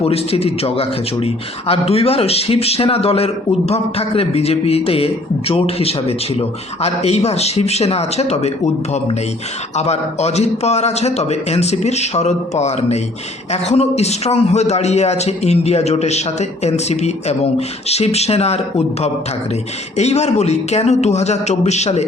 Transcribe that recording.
পরিস্থিতি জগা খিচুড়ি। আর দুইবারও শিবসেনা দলের উদ্ধব ঠাকরে বিজেপিতে জোট হিসাবে ছিল, আর এইবার শিবসেনা আছে তবে উদ্ধব নেই। আবার অজিত পাওয়ার আছে তবে এনসিপির শরদ পাওয়ার নেই। এখনও স্ট্রং হয়ে দাঁড়িয়ে আছে ইন্ডিয়া জোটের সাথে এনসিপি এবং শিবসেনার উদ্ধব ঠাকরে। এইবার বলি কেন 2024 সালে।